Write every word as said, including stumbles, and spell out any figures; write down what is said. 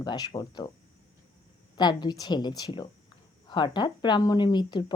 বাস করত। তার দুই ছেলে ছিল। হঠাৎ ব্রাহ্মণের মৃত্যুর।